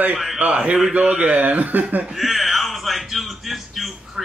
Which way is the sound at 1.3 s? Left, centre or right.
Right.